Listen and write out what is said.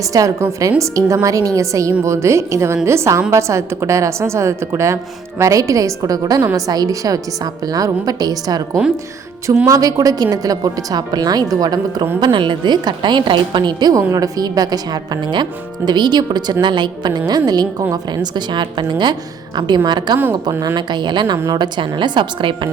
டேஸ்ட்டாக இருக்கும் ஃப்ரெண்ட்ஸ். இந்த மாதிரி நீங்கள் செய்யும்போது இதை வந்து சாம்பார் சாதத்து கூட, ரசம் சாதத்து கூட, வெரைட்டி ரைஸ் கூட கூட நம்ம சைட் டிஷ்ஷாக வச்சு சாப்பிட்லாம். ரொம்ப டேஸ்ட்டாக இருக்கும். சும்மாவே கூட கிண்ணத்தில் போட்டு சாப்பிட்லாம். இது உடம்புக்கு ரொம்ப நல்லது. கட்டாயம் ட்ரை பண்ணிவிட்டு உங்களோட ஃபீட்பேக்கை ஷேர் பண்ணுங்கள். இந்த வீடியோ பிடிச்சிருந்தா லைக் பண்ணுங்கள். அந்த லிங்க் உங்கள் ஃப்ரெண்ட்ஸ்க்கு ஷேர் பண்ணுங்கள். அப்படியே மறக்காமல் உங்கள் பொண்ணான கையால் நம்மளோட சேனலை சப்ஸ்கிரைப் பண்ணி.